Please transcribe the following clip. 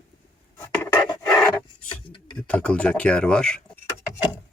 Takılacak yer var.